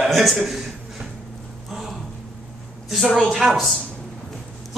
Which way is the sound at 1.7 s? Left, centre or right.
Centre.